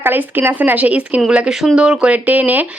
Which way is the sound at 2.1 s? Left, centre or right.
Right.